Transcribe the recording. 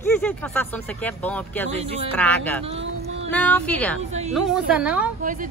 Aqui, gente, passar sombra, isso aqui é bom, porque às vezes estraga. Não, mãe, não, filha, não usa não? Coisa.